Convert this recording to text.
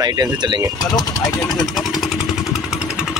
I-10 से चलेंगे। चलो I-10 से चलते हैं।